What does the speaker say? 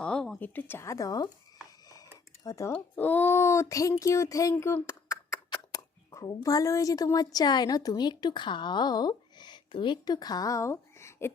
আমাকে একটু চা দাও। দাও। ও thank you, thank you, খুব ভালো হয়েছে তোমার চা। না তুমি একটু খাও, তুমি একটু খাও।